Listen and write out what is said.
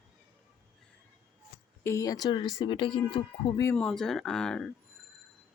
এই আচারের রেসিপিটা কিন্তু খুবই মজার আর।